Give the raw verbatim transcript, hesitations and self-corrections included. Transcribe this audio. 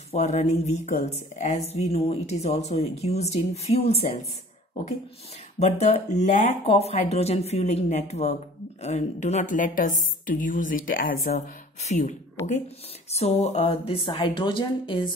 For running vehicles. As we know, it is also used in fuel cells. Okay, but the lack of hydrogen fueling network uh, do not let us to use it as a fuel. Okay, so uh, this hydrogen is